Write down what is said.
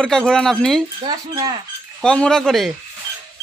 বোরকা ঘোরান আপনি? 10 মুড়া। ক মোড়া করে?